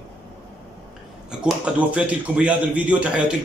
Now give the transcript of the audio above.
أكون قد وفيت لكم بهذا الفيديو، تحياتي.